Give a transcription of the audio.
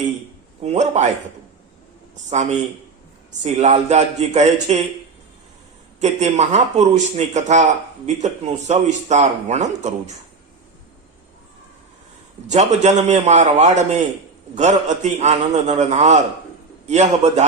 કુંવરબાઈ હતું. સ્વામી શ્રી લાલદાસજી કહે છે કે તે મહાપુરુષની કથા બીતકનું સવિસ્તાર વર્ણન કરું છું. જબ જન્મે મારવાડ મેં ઘર અતિ આનંદ નરનાર, યહ બધા.